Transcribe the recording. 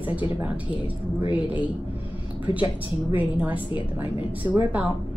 I did around here is really projecting really nicely at the moment. So we're about